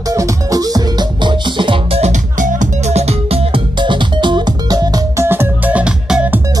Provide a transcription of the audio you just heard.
What you say? What you say?